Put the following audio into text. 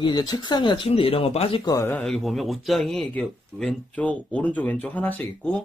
이게 이제 책상이나 침대 이런 거 빠질 거예요. 여기 보면 옷장이 이게 왼쪽, 오른쪽, 왼쪽 하나씩 있고.